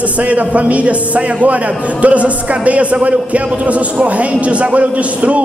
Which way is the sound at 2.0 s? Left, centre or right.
Right.